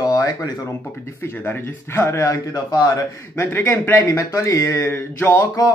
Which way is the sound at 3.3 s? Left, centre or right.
Left.